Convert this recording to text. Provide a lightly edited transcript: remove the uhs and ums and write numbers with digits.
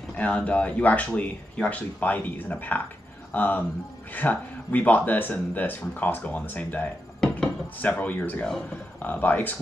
And you actually buy these in a pack. We bought this and this from Costco on the same day, like several years ago. By